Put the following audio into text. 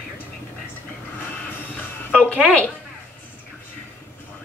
Okay.